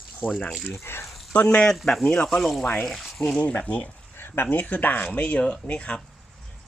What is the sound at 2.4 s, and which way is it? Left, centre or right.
Speech, centre.